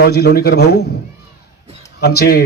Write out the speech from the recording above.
लोणीकर भाऊ, आमचे.